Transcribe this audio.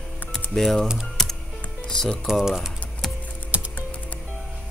Bel sekolah.